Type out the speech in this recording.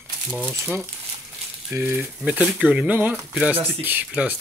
Mouse'u metalik görünümlü ama plastik.